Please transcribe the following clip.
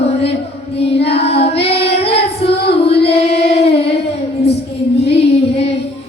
നിലാവേ റസൂലേ. മിസ്കിൻ.